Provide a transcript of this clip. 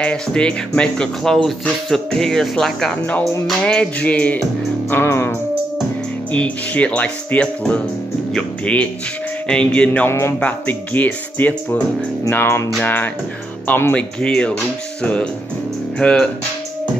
Elastic, make her clothes disappear. It's like I know magic. Eat shit like Stifler, you bitch. And you know I'm about to get stiffer. Nah, I'm not. I'ma get looser. Huh.